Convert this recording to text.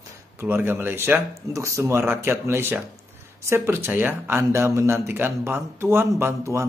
keluarga Malaysia, untuk semua rakyat Malaysia. Saya percaya Anda menantikan bantuan-bantuan.